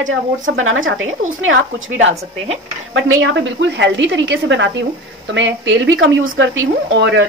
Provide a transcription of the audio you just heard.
वो सब बनाना चाहते हैं तो उसमें आप कुछ भी डाल सकते हैं, बट मैं यहाँ पे बिल्कुल हेल्दी तरीके से बनाती हूँ, तो मैं तेल भी कम यूज करती हूँ और।